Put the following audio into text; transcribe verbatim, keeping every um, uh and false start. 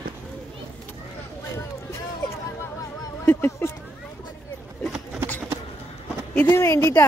ഇതിനു വേണ്ടിയിട്ടാണ്.